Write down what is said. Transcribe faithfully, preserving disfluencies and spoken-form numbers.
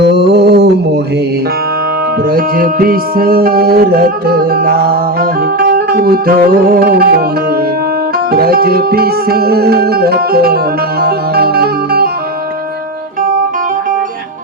મોહે બ્રજ બિસરત નાહી, ઉધો મોહે બ્રજ બિસરત નાહી.